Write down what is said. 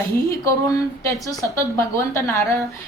काहीही करून त्याचं सतत भगवंत नारायण.